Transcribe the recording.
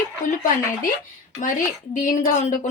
పులుపు అనేది మరి దీనిగా ఉండకుండా.